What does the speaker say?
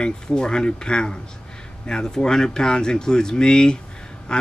400 pounds. Now the 400 pounds includes me.